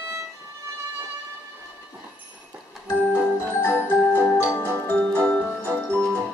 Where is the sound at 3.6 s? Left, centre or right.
Left; by 5.9 s centre.